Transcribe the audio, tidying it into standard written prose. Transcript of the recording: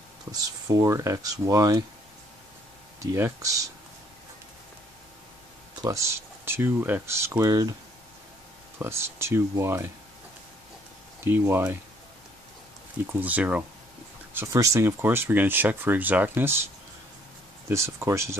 Plus 4xy dx plus 2x squared plus 2y dy equals 0. So first thing, of course, we're going to check for exactness. This, of course, is